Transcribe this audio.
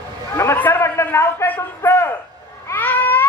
नमस्कार म्हटलं, नाव काय तुमचं?